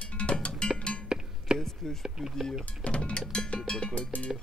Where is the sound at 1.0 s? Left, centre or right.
Right.